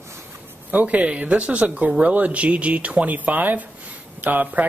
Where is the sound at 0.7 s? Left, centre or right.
Right.